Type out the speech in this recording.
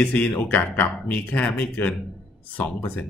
โอกาสกลับมีแค่ไม่เกิน 2%